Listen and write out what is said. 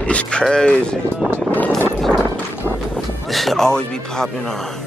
It's crazy. This shit always be popping on.